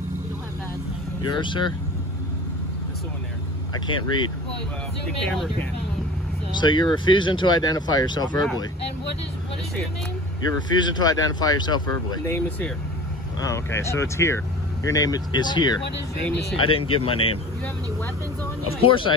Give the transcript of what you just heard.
We don't have badge numbers. Yours, sir? It's on there. I can't read. Well, zoom in on your phone. So you're refusing to identify yourself verbally. And what is your name? You're refusing to identify yourself verbally. Name is here. Oh, okay. So it's here. Your name is here. What is your name? I didn't give my name. Do you have any weapons on you? Of course I